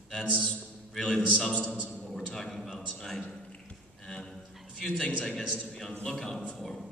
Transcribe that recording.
That's really the substance of what we're talking about tonight. And a few things, I guess, to be on the lookout for.